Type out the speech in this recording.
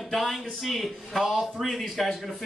Dying to see how all three of these guys are going to